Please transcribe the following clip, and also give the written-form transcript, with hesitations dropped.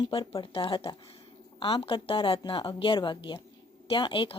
પર પડતા હતા. આમ કરતાં રાતના 11 વાગ્યા. ત્યાં એક.